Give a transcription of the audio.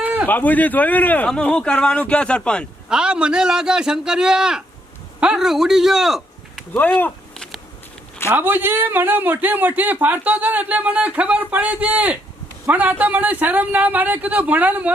બાબુજી, જોયું ને? અમે શું કરવાનું કયો સરપંચ? આ મને લાગે શંકરિયા હા? ઉડી ગયો. જોયું? બાબુજી, મને મોટી મોટી ફાડતો હતો ને એટલે મને ખબર પડી હતી, પણ આ તો મને શરમ ના મારે કીધું ભણાને.